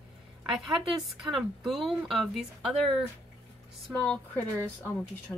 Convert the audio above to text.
I've had this kind of boom of these other small critters. Oh, Monkey's trying